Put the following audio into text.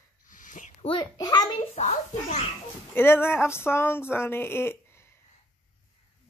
What? How many songs you got? It doesn't have songs on it. It.